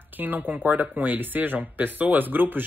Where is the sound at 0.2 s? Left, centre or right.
Right.